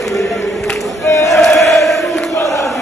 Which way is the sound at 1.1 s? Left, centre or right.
Left.